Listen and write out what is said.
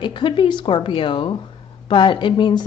It could be Scorpio, but it means